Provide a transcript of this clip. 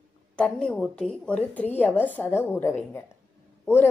தண்ணி ஊற்றி ஒரு 3 ஹவர்ஸ் அதை ஊற வைங்க. ஊற